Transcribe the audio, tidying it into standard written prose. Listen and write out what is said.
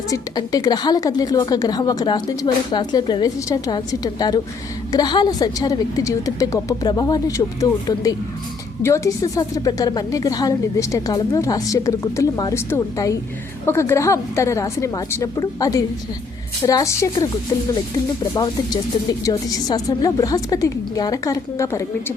Transit అంటే గ్రహాల కదలికలు. ఒక గ్రహం ఒక రాశి నుంచి మరొక రాశిలో ప్రవేశించడం ట్రాన్సిట్ అంటారు. గ్రహాల సంచార వ్యక్తి జీవితంపై గొప్ప ప్రభావాన్ని చూపుతూ ఉంటుంది. జ్యోతిష శాస్త్రం ప్రకారం అన్ని గ్రహాలు నిర్దిష్ట కాలంలో రాశి చక్ర గుర్తులు మారుస్తూ ఉంటాయి. ఒక గ్రహం తన రాశిని మార్చినప్పుడు అది రాశిచక్ర గుర్తులను వ్యక్తులను ప్రభావితం చేస్తుంది. జ్యోతిష శాస్త్రంలో బృహస్పతి జ్ఞానకారకంగా పరిగణించ.